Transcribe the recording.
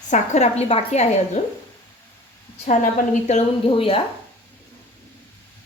साखर आपली बाकी आहे अजून. छान आपण वितळवून घेऊया.